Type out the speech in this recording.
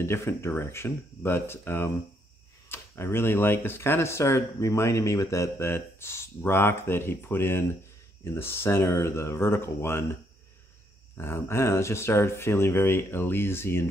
A different direction, but I really like this. Kind of started reminding me with that rock that he put in the center, the vertical one. I don't know, it just started feeling very Elysian.